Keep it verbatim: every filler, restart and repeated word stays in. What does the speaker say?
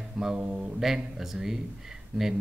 Màu đen ở dưới nền.